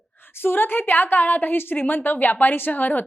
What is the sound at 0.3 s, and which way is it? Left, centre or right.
A woman's voice, left.